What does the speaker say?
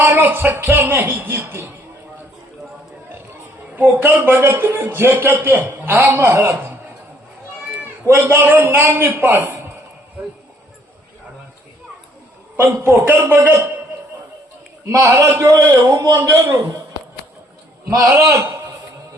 સખ્યા નહીં જીતી. પોકર ભગત ને જે કે તે હા મહારાજ, કોઈ દાડો નામ નહીં પાડે. પણ પોકર ભગત મહારાજ જોડે એવું માંગેલું, મહારાજ.